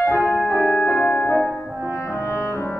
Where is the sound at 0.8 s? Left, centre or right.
Left.